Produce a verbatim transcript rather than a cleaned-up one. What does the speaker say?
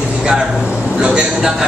Lo que es una.